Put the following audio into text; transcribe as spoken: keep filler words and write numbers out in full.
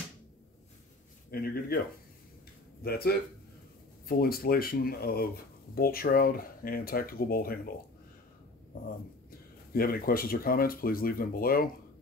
And you're good to go. That's it. Full installation of bolt shroud and tactical bolt handle. Um, if you have any questions or comments, please leave them below.